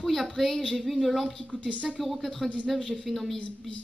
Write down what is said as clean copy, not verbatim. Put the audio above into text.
Puis après, j'ai vu une lampe qui coûtait 5,99 €. J'ai fait non mais ils